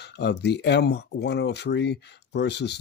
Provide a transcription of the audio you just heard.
of the M103 versus